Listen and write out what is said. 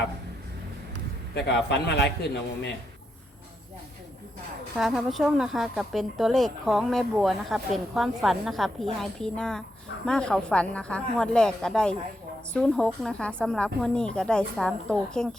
แต่ก็ฝันมาหลายคืนนะแม่ ค่ะท่านผู้ชมนะคะก็เป็นตัวเลขของแม่บัวนะคะ เป็นความฝันนะคะพีไฮพีหน้ามาเขาฝันนะคะงวดแรกก็ได้06นะคะสำหรับงวดนี้ก็ได้3ตัวเข่ง